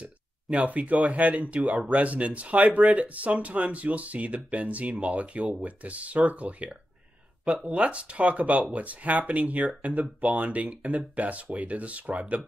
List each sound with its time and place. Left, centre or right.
0.0 s speech: right